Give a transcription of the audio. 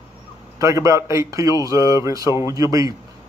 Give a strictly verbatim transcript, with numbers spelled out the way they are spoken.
Take about eight peels of it, so you'll be